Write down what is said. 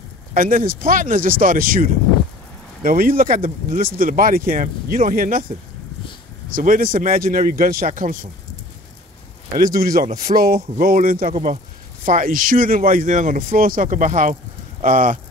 And then his partners just started shooting. Now, when you listen to the body cam, you don't hear nothing. So where this imaginary gunshot comes from? And this dude is on the floor, rolling, talking about fire. He's shooting while he's laying on the floor, talking about how